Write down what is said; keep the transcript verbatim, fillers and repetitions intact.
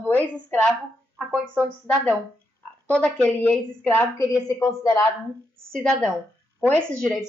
Do ex-escravo à condição de cidadão. Todo aquele ex-escravo queria ser considerado um cidadão. Com esses direitos.